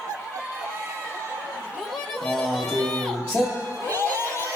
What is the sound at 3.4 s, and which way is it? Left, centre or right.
Speech, centre.